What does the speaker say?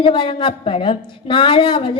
வழங்கப்படும். நாலாவது.